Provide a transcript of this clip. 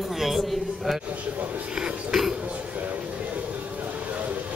Hein.